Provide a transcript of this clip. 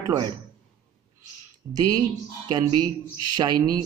Metalloid. They can be shiny